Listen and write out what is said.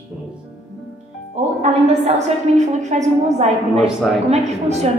Ou, além da cela, o senhor também falou que faz um mosaico, né? Mosaico. Como é que funciona?